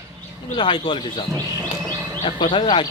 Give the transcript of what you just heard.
এগুলো high quality জাত, এক কথায় হাই।